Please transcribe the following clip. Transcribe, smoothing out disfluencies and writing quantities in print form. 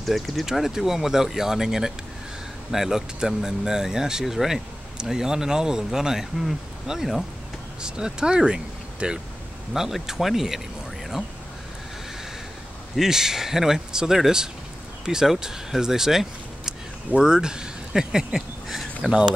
Could you try to do one without yawning in it? And I looked at them, and yeah, she was right. I yawn in all of them, don't I? Well, you know, it's tiring, dude. I'm not like 20 anymore, you know? Yeesh. Anyway, so there it is. Peace out, as they say. Word. And all that.